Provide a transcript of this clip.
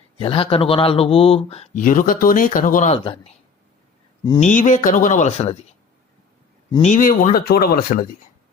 ఎలా కనుగొనాలి నువ్వు? ఎరుకతోనే కనుగొనాలి దాన్ని. నీవే కనుగొనవలసినది, నీవే ఉండ చూడవలసినది.